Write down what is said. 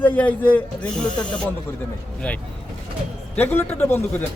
এই যে রেগুলেটরটা বন্ধ করে দেন, রাইট, রেগুলেটরটা বন্ধ করে দেন।